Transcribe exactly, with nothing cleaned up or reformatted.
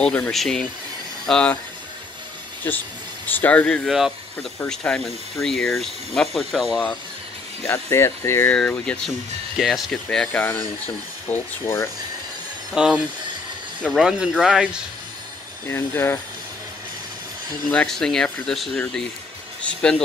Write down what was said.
Older machine. Uh, just started it up for the first time in three years. Muffler fell off. Got that there. We get some gasket back on and some bolts for it. Um, it runs and drives. And uh, the next thing after this is the spindle.